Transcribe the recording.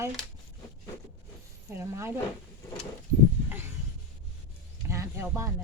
ใส่หน่อไม้ด้วย งานแถวบ้าน